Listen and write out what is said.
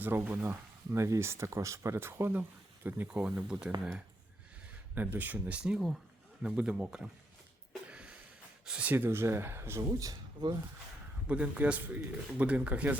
Зроблено навіс також перед входом. Тут ніколи не буде ні дощу, ні снігу, не буде мокрим. Сусіди вже живуть в будинку. В будинках. Я